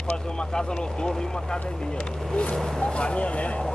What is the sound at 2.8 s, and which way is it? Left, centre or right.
Speech, left.